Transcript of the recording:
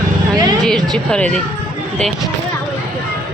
अंजीरची खरेदी दे.